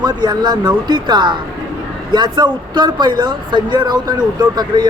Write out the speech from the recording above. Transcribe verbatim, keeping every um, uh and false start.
यांना नव्हती का? याचं उत्तर पहिलं संजय राऊत आणि उद्धव ठाकरे.